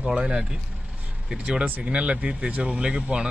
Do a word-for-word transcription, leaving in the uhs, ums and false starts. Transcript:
കോളേജിലാക്കി തിരിച്ചിവിടെ സിഗ്നലിലെത്തി തിരിച്ച് റൂമിലേക്ക് പോവാണ്.